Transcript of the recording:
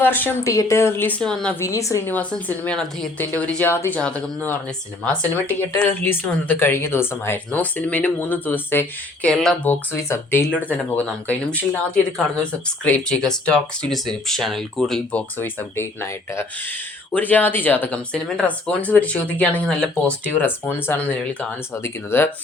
വർഷം തിയേറ്റർ റിലീസിന് വന്ന വിനീത് ശ്രീനിവാസൻ സിനിമയാണ് അദ്ദേഹത്തിന്റെ ഒരു ജാതി ജാതകം എന്ന് പറഞ്ഞ സിനിമ. ആ സിനിമ തിയേറ്റർ റിലീസിന് വന്നത് കഴിഞ്ഞ ദിവസമായിരുന്നു. സിനിമേന്റെ 3 ദിവസത്തെ കേരള ബോക്സ് ഓഫീസ് അപ്ഡേറ്റിലൂടെ തന്നെ പോകാം നമുക്ക്. അതിന് നിമിഷം ആദ്യമായിട്ട് കാണുന്നവർ സബ്സ്ക്രൈബ് ചെയ്യുക stock studios YouTube channel കൂടുതൽ ബോക്സ് ഓഫീസ് അപ്ഡേറ്റിനായിട്ട്. ഒരു ജാതി ജാതകം സിനിമയുടെ റെസ്പോൺസ് പരിശോധിക്കുകയാണെങ്കിൽ നല്ല പോസിറ്റീവ് റെസ്പോൺസ് ആണ് നിലവിൽ കാണാൻ സാധിക്കുന്നത്.